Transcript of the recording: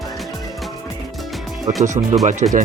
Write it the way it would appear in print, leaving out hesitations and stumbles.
কত সুন্দর বাচ্চাটা।